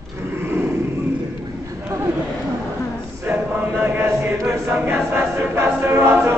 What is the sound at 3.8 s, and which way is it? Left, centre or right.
Chant, right.